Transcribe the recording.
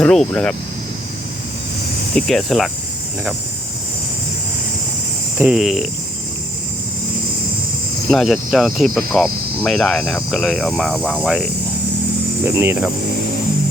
รูปนะครับ ที่แกะสลักนะครับ ที่ น่าจะเจ้าหน้าที่ประกอบไม่ได้นะครับ ก็เลยเอามาวางไว้ แบบนี้นะครับ